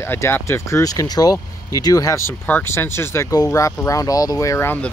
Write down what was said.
Adaptive cruise control. You do have some park sensors that go wrap around all the way around the